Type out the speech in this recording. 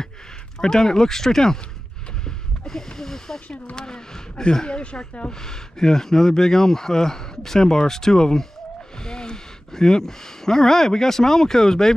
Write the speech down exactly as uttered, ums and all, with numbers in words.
Right down there, look straight down. I can't the reflection of the water. I Yeah. saw the other shark though. Yeah, another big elm, uh, sandbars, two of them. Dang. Yep. All right, we got some Almacos, baby.